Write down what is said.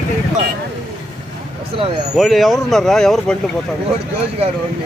వాళ్ళు ఎవరున్నారా? ఎవరు బండ్లు పోతారు? జోషిగాడు.